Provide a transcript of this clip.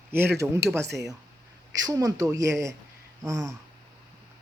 얘를 좀 옮겨봤어요. 추우면 또 얘.